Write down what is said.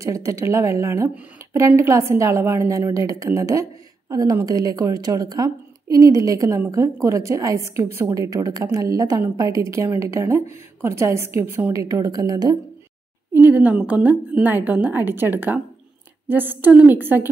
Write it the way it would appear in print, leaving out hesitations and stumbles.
എടുത്തിട്ടുള്ള വെള്ളമാണ്. അപ്പോൾ 2 ഗ്ലാസിന്റെ അളവാണ് ഞാനിവിടെ എടുക്കുന്നത്. അത് നമുക്കിതിലേക്ക് ഒഴിച്ചു കൊടുക്കാം. ഇനി ഇതിലേക്ക് നമുക്ക് കുറച്ച് ഐസ് ക്യൂബ്സ് കൂടി ഇട്ട് കൊടുക്കാം. നല്ല തണുപ്പായിട്ടിരിക്കാൻ വേണ്ടിയിട്ടാണ് കുറച്ച് ഐസ് ക്യൂബ്സും കൂടി ഇട്ട് കൊടുക്കുന്നത്. ഇനി ഇത് നമുക്കൊന്ന് നന്നായിട്ടൊന്ന് അടിച്ചെടുക്കാം. ജസ്റ്റ് ഒന്ന് മിക്സാക്കി.